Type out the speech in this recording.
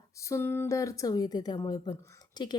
सुंदर चव येते त्यामुळे पण. ठीक आहे.